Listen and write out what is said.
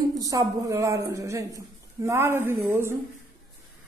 O sabor da laranja, gente. Maravilhoso.